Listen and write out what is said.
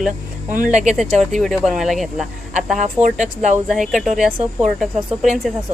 म्हणून लगेच याच्यावरती व्हिडिओ बनवायला घेतला. आता हा 4 टक्स ब्लाऊज आहे, कटोरी असो, 4 टक्स असो, प्रिन्सेस असो.